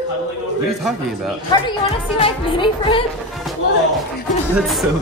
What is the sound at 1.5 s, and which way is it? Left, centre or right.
Speech, centre.